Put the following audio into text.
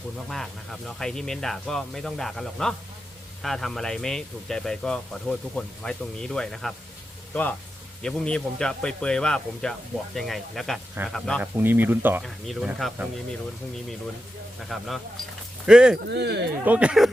คุณมากๆนะครับเนาะใครที่เม้นด่าก็ไม่ต้องด่ากันหรอกเนาะ ถ้าทำอะไรไม่ถูกใจไปก็ขอโทษทุกคนไว้ตรงนี้ด้วยนะครับ ก็เดี๋ยวพรุ่งนี้ผมจะเปรยๆว่าผมจะบอกยังไงแล้วกันนะครับเนาะ พรุ่งนี้มีลุ้นต่อ อ่ะมีลุ้นครับพรุ่งนี้มีลุ้นพรุ่งนี้มีลุ้นนะครับเนาะ เฮ้ย ตกใจ